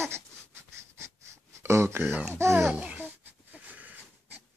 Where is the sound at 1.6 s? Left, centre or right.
Right.